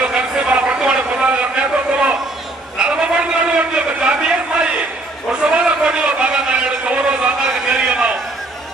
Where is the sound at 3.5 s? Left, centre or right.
Right.